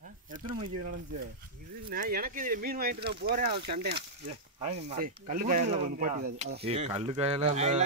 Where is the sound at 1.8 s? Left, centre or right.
Right.